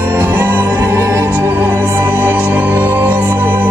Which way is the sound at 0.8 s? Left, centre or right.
Right.